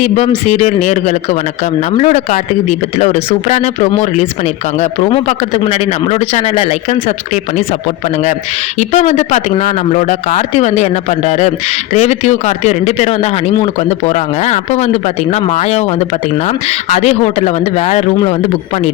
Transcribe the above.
தீபம் சீரியல் நேர்களுக்கு வணக்கம். நம்மளோட கார்த்திகை தீபத்தில் ஒரு சூப்பரான ப்ரோமோ ரிலீஸ் பண்ணியிருக்காங்க. ப்ரோமோ பார்க்கறதுக்கு முன்னாடி நம்மளோட சேனலை like and subscribe பண்ணி சப்போர்ட் பண்ணுங்க. இப்போ வந்து பார்த்தீங்கன்னா நம்மளோட கார்த்தி வந்து என்ன பண்ணுறாரு, ரேவதியும் கார்த்தியும் ரெண்டு பேரும் வந்து ஹனிமூனுக்கு வந்து போகிறாங்க. அப்போ வந்து பார்த்தீங்கன்னா மாயாவும் வந்து பார்த்தீங்கன்னா அதே ஹோட்டலில் வந்து வேற ரூமில் வந்து புக் பண்ணிட்டு.